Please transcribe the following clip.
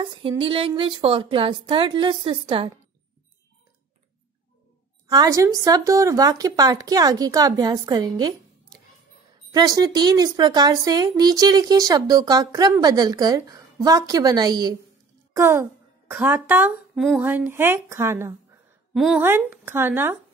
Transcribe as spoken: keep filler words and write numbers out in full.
Hindi language for class third, let's start. आज हम शब्द और वाक्य पाठ के आगे का अभ्यास करेंगे। प्रश्न तीन इस प्रकार से, नीचे लिखे शब्दों का क्रम बदलकर वाक्य बनाइए। क खाता मोहन है खाना, मोहन खाना।